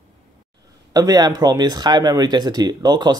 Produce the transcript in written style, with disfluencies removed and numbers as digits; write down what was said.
NVM promises high memory density, low cost.